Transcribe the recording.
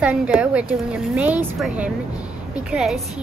Thunder, we're doing a maze for him because